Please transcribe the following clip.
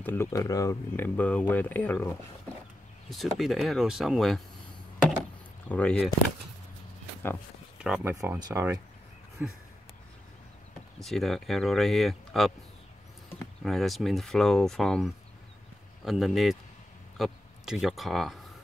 To look around, remember where the arrow. It should be the arrow somewhere. Oh, right here. Oh, drop my phone, sorry. See the arrow right here, up. Right, that means flow from underneath up to your car.